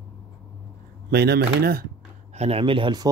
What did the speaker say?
بينما هنا هنعملها لفوق.